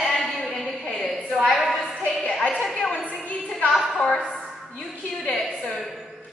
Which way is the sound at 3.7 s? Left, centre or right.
Centre.